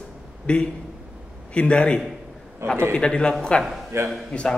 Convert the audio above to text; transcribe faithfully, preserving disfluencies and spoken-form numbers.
dihindari Oke. atau tidak dilakukan. Ya. Misalnya.